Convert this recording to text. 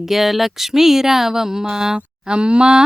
భాగ్యలక్ష్మీ రావమ్మ. అమ్మా.